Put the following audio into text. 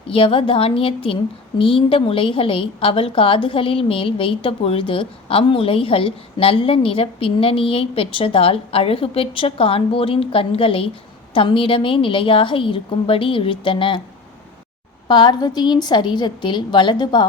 யவ தான்யத்தின் நீண்ட முலைகளை அவள் காதுகளின் மேல் வைத்த பொழுது அம்முலைகள் நல்ல நிறப் பின்னணியைப் பெற்றதால் அழகு பெற்றுக் காண்போரின் கண்களைத் தம்மிடமே நிலையாக இருக்கும்படி இழுத்தன. பார்வதியின் சரீரத்தில் வலது.